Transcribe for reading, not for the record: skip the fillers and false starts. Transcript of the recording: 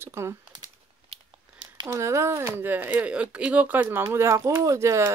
잠깐만. 오늘은 이제 이것까지 마무리하고 이제.